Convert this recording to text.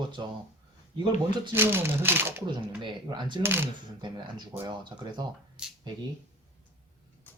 죽었죠. 이걸 먼저 찔러 놓으면 흑이 거꾸로 죽는데 이걸 안 찔러 놓는 수순 때문에 안 죽어요. 자, 그래서 백이.